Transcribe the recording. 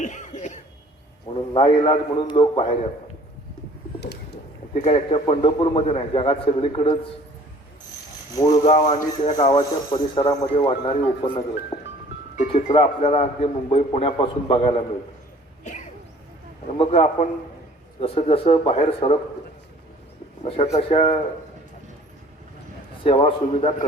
म्हणून नाईलाज म्हणून लोक बाहेर येतात. ते काय एकट्या पंढरपूरमध्ये नाही, जगात सगळीकडेच मूळ गाव आणि त्या गावाच्या परिसरामध्ये वाढणारी उपनगर हे चित्र आपल्याला अगदी मुंबई पुण्यापासून बघायला मिळतं. आणि मग आपण जसं जसं बाहेर सरकतो तशा तशा सेवा सुविधा.